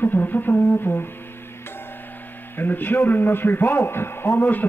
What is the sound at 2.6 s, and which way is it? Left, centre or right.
A man's voice, left.